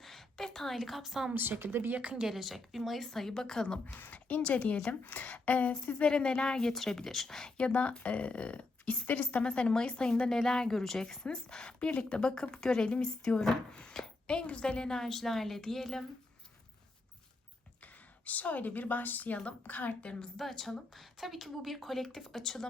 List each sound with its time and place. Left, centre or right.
0.0 s a sound: centre
0.8 s speech: centre
1.4 s speech: right
2.0 s a woman's voice: right
2.2 s speech: centre
3.1 s a woman's voice: centre
4.1 s a woman's voice: left
5.9 s a woman's voice: left
7.7 s speech: left
9.4 s a woman's voice: left
12.5 s a woman's voice: centre
14.3 s a woman's voice: left; by 16.0 s centre
17.8 s a woman's voice: left
20.3 s a woman's voice: centre